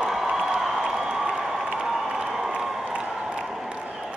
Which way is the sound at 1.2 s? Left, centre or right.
Centre.